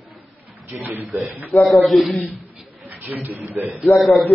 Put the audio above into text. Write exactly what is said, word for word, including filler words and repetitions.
Dieu te libère. La ka Dieu. Dieu te libère. La ka.